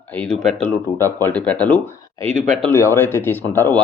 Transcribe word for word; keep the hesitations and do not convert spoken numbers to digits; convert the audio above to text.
ఐదు పెట్టలు two top quality పెట్టలు. ఐదు పెట్టలు ఎవరైతే తీసుకుంటారో.